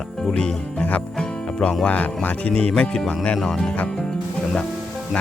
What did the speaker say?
บุรีนะครับรับรองว่ามาที่นี่ไม่ผิดหวังแน่นอนนะครับสำหรับ